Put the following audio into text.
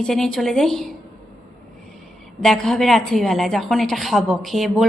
নিচে নিয়ে চলে যাই। দেখা হবে রাত্রিবেলায়, যখন এটা খাবো, খেয়ে বল।